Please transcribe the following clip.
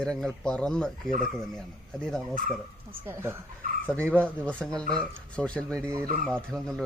ഉയരങ്ങൾ പറന്ന് കീഴടക്കുക തന്നെയാണ്. അലീന, നമസ്കാരം. നമസ്കാരം. സമീപ ദിവസങ്ങളിൽ സോഷ്യൽ മീഡിയയിലും മാധ്യമങ്ങളിലും.